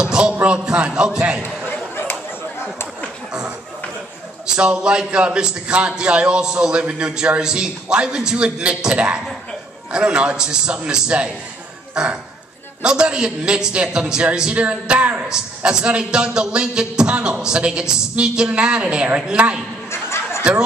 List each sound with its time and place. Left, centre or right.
0.0 s a man's voice: centre
4.5 s a man's voice: centre
19.9 s a sound: left